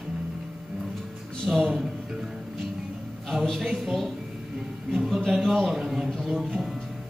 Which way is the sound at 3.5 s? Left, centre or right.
Centre.